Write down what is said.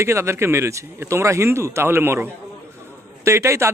দেখে তাদেরকে মেরেছে, তোমরা হিন্দু তাহলে মরো। তো এটাই তাদের।